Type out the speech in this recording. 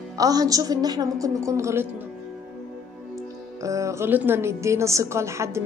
هنشوف ان إحنا ممكن نكون غلطنا ان ادينا ثقة لحد.